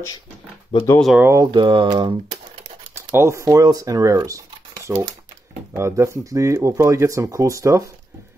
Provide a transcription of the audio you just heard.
But those are all the all foils and rares. So definitely we'll probably get some cool stuff.